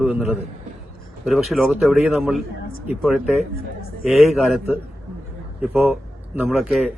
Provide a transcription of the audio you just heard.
എന്നുള്ളത് ഒരുപക്ഷെ ലോകത്തെവിടെയും നമ്മൾ ഇപ്പോഴത്തെ AI കാലത്ത് ഇപ്പോൾ നമ്മളൊക്കെ.